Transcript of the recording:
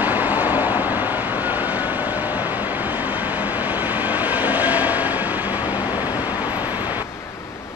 (no speech)